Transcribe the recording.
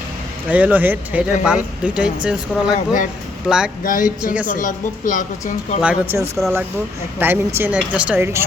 এই হলো হেডের বাল্ব দুইটাই চেঞ্জ করা লাগবে, প্লাগ গাইড change করা লাগবে, প্লাগও চেঞ্জ করা লাগবে, timing chain adjuster.